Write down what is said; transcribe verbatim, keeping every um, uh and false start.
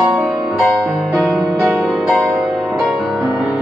(no speech)